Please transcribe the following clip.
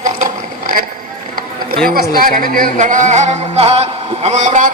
ఏ ఊళ్ళో చాలా మంది ఉన్నారా?